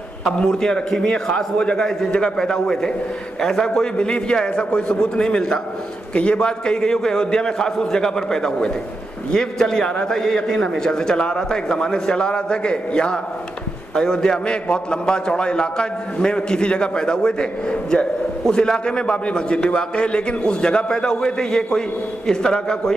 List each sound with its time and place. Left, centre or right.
0.4 s a man's voice: centre